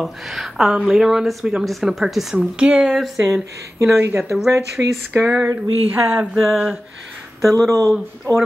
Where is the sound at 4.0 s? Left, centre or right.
Right.